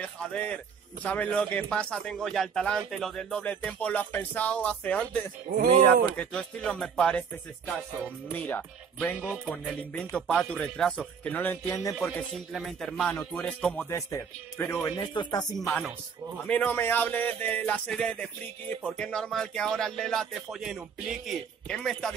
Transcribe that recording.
Joder, ¿sabes lo que pasa? Tengo ya el talante, lo del doble tempo lo has pensado hace antes. Mira, porque tu estilo me pareces escaso. Mira, vengo con el invento pa' tu retraso, que no lo entienden porque simplemente, hermano, tú eres como Dexter, pero en esto estás sin manos. A mí no me hables de la serie de friki, porque es normal que ahora el Lela te folle en un pliqui. ¿Qué me está